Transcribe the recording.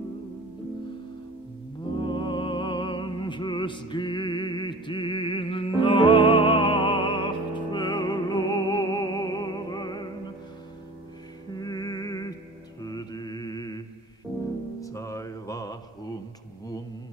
Manches geht in Nacht verloren. Hüte dich, sei wach und munter.